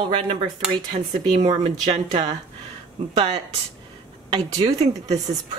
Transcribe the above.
Red number 3 tends to be more magenta, but I do think that this is